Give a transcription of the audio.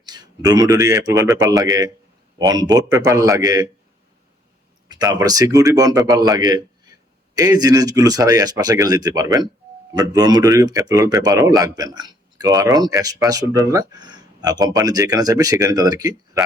Dormitory approval paper লাগে, onboard paper লাগে, তারপরে security bond paper লাগে। এই জিনিসগুলো ছাড়াই এসপাসে গেলে যেতে পারবেন। আপনার ডরমিটরি অ্যাপ্রুভাল পেপারও লাগবে না, কারণ এসপাস হোল্ডাররা কোম্পানি যেখানে যাবে সেখানে তাদেরকে।